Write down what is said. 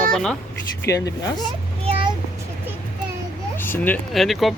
Bana küçük geldi biraz. Biraz küçük geldi. Şimdi helikopter.